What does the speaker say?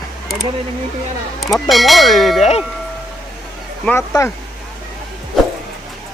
Matay mo rin di ay. Mata.